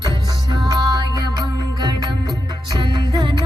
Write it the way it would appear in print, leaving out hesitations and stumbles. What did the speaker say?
ദർശായ മംഗളം. ചന്ദന.